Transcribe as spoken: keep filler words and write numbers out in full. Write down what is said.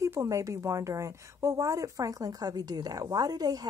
People may be wondering, well, why did FranklinCovey do that? Why do they have